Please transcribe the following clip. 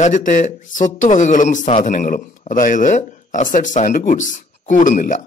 രാജ്യത്തെ സ്വത്തുവകകളും സാധനങ്ങളും, അതായത് assets and goods, കൂടുന്നില്ല.